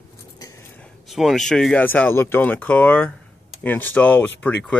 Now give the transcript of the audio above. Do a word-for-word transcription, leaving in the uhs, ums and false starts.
Just want to show you guys how it looked on the car. The install was pretty quick.